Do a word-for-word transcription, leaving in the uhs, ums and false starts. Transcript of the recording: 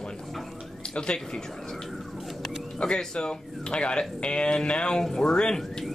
One. It'll take a few tries. Okay, so I got it, and now we're in.